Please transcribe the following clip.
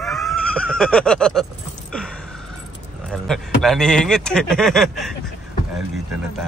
Nanihingit eh. Dito na tayo.